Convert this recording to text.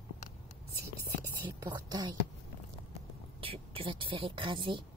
C'est le portail. Tu vas te faire écraser.